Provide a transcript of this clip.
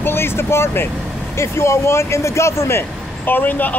Police department, if you are one in the government or in the